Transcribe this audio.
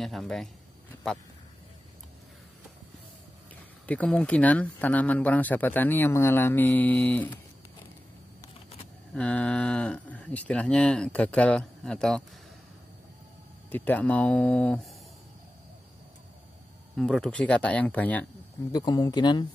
Sampai 4. Di kemungkinan tanaman porang sahabat tani yang mengalami istilahnya gagal atau tidak mau memproduksi katak yang banyak, itu kemungkinan.